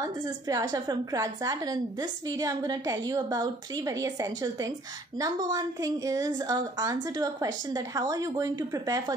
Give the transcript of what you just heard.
This is Priyasha from CrackXAT, and in this video I'm going to tell you about three very essential things. Number one thing is an answer to a question that how are you going to prepare for